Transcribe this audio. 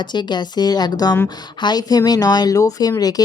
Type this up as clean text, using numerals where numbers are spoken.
আছে গ্যাসের একদম হাই ফ্লেমে নয়, লো ফ্লেম রেখে।